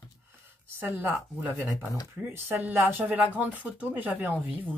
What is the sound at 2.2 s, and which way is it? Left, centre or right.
Speech, centre.